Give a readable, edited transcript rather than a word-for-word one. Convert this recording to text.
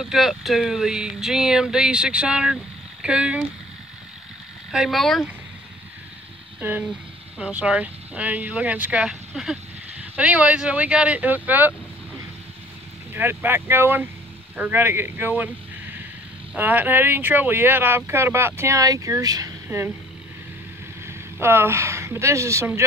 Hooked up to the GMD 600 Kuhn hay mower, and well, sorry, you're looking at the sky. But anyways, so we got it hooked up, got it back going, or got it get going. I hadn't had any trouble yet. I've cut about 10 acres, and but this is some.